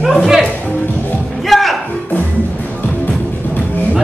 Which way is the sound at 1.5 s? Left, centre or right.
Centre.